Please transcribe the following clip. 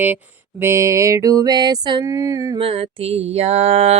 ಬೇಡುವೆ ಸನ್ಮತಿಯ.